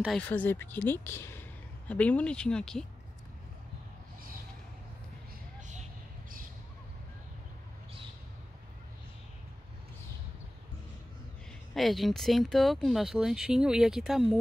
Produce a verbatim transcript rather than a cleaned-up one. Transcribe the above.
Tá aí fazer piquenique. É bem bonitinho aqui. Aí a gente sentou com o nosso lanchinho e aqui tá muito